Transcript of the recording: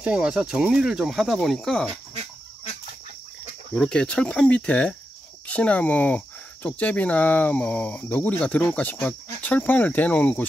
와서 정리를 좀 하다 보니까 이렇게 철판 밑에 혹시나 뭐 쪽제비나 뭐 너구리가 들어올까 싶어 철판을 대놓은 곳이.